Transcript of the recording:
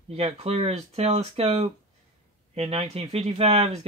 You got Clara's Telescope in 1955. It's